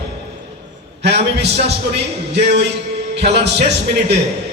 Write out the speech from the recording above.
হ্যাঁ, আমি বিশ্বাস করি যে ওই খেলার শেষ মিনিটে।